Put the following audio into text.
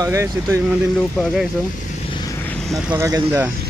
Guys, ito yung Muntinlupa guys, oh. Napakaganda.